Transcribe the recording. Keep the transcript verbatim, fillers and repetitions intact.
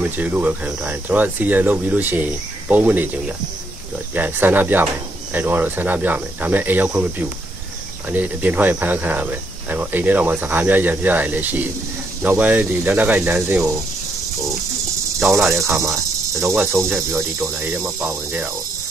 မကျေလို့ပဲခံယူထားတယ်။ကျွန်တော်က C D M လုပ်ပြီးလို့ရှိရင်ပုံးမနေချင်ဘူး။ဗျ။ဆန္ဒပြမယ်။အဲ့တော့တော့ဆန္ဒပြမယ်။ဒါမဲ့အိမ်ရောက်ခွင့်မပြု။အဲ့ဒီအပြင်ထွက်ရင်ဖမ်းခံရမယ်။အဲ့တော့အိမ်ထဲတော့မှစကားများရံပြရလည်းရှိတယ်။နောက်ပိုင်းဒီလက်နက်ကိုင်လမ်းစဉ်ကိုဟိုပြောင်းလာတဲ့အခါမှာလုံးဝဆုံးဖြတ်ပြီးတော့ဒီတော်လှန်ရေးထဲမှာပါဝင်ခဲ့တာပေါ့။